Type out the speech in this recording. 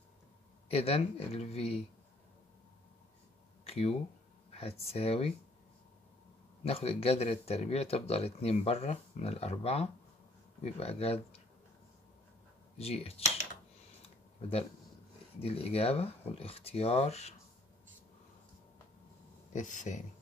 إذا ال VQ هتساوي، ناخد الجذر التربيع، تفضل 2 برة من الأربعة، ويبقى جذر GH. دي الإجابة والاختيار الثاني.